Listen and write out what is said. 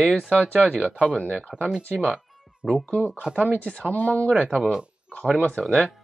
燃油サーチャージが多分ね、片道今、片道3万ぐらい多分かかりますよね。